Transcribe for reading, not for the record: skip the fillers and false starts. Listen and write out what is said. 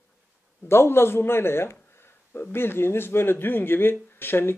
Davulla zurnayla ya. Bildiğiniz böyle düğün gibi şenlik.